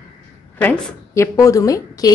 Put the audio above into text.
friends, எப்போதுமே